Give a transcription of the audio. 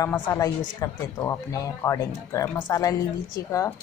मसाला use करते तो अपने अकॉर्डिंग गरम मसाला ले लीजिएगा।